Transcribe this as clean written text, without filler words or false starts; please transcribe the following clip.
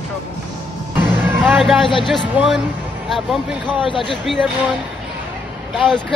All right, guys, I just won at bumping cars. I just beat everyone. That was crazy.